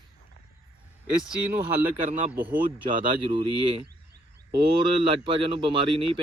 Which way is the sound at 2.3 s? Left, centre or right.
Centre.